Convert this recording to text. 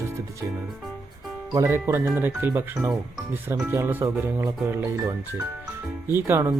സ്ഥിതി ചെയ്യുന്നത്. വളരെ കുറഞ്ഞ നിരക്കിൽ ഭക്ഷണവും വിശ്രമിക്കാനുള്ള സൗകര്യങ്ങളൊക്കെയുള്ള ഈ ലോഞ്ച് ഈ കാണുന്ന.